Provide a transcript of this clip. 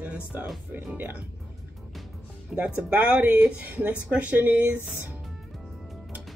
And stuff, and yeah, that's about it. Next question is,